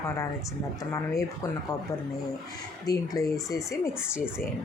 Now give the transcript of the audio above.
రానిచ్చిన తర్వాత మనం వేపుకున్న కొబ్బరిని దీంట్లో వేసేసి మిక్స్ చేసేయండి.